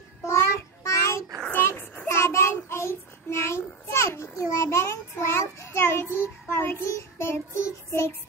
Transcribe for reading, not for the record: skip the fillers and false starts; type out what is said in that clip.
4, 5, 6, 7, 8, 9, 10, 11, 12, 13, 14, 15, 16.